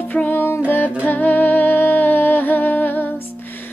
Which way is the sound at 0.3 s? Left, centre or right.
Left.